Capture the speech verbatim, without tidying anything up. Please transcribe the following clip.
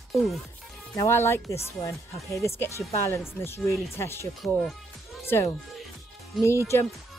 Ooh, now I like this one. Okay, this gets your balance and this really tests your core. So, knee jump.